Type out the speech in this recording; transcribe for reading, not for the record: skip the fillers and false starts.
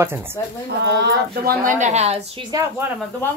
Buttons. Let Linda hold her up. The one Linda has. She's got one of them. The one.